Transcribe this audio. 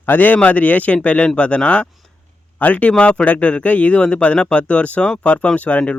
அதே மாதிரி ஏஷியன் பெயிண்ட்லேன்னு பார்த்தோன்னா அல்டிமா ப்ரொடக்ட் இருக்குது. இது வந்து பார்த்தீங்கன்னா 10 வருஷம் பர்ஃபார்மன்ஸ் வாரண்டி.